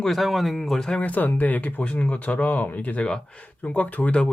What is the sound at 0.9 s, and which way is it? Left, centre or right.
Speech, left.